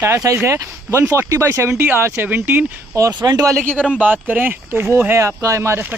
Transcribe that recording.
Tyre size है 140/70 R17। और front वाले की अगर हम बात करें तो वो है आपका MRF का।